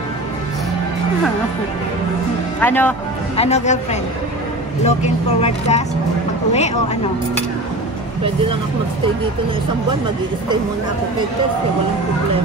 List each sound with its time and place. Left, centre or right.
2.6 s a man's voice: centre
3.3 s speech: centre